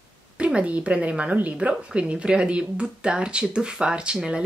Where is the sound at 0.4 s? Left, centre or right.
Centre.